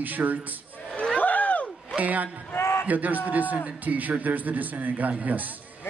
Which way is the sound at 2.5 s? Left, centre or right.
Left.